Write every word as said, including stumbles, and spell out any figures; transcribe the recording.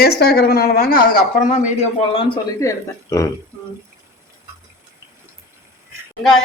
Waste ஆகிறதுனால தாங்க அதுக்கப்புறம் தான் வீடியோ போடலாம்னு சொல்லிட்டு எடுத்தேன். ம். ம். வெங்காயம்.